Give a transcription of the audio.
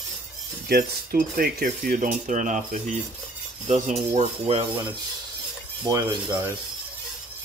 It gets too thick if you don't turn off the heat. It doesn't work well when it's boiling, guys.